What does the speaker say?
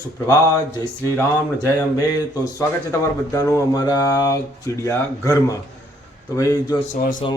સુપ્રભાત, જય શ્રી રામ, જય અંબે. તો સ્વાગત છે તમારા બધાનું અમારા ચીડિયા ઘરમાં. તો ભાઈ, જો સવાર સવાર.